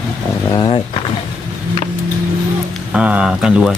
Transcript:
Alright. Ah, kan luas.